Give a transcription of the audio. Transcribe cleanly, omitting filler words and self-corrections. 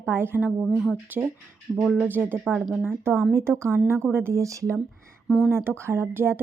পায়খানা বমি হচ্ছে, বলল যেতে পারবে না। তো আমি তো কান্না করে দিয়েছিলাম, মন এত খারাপ যে এত।